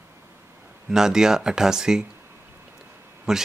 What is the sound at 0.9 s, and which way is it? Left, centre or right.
Speech, centre.